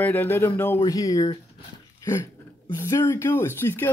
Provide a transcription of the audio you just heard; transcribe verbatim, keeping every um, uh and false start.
Alright, I let him know we're here. There it goes. She's got.